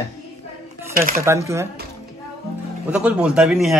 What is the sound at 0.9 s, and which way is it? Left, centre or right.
Speech, right.